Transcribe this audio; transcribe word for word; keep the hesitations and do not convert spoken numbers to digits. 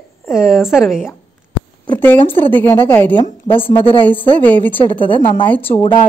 Serve ചെയ്യാം. പ്രത്യേകം ശ്രദ്ധിക്കേണ്ട കാര്യം, ബസ്മതി റൈസ് വേവിച്ചെടുത്തത് നന്നായി ചൂടാ.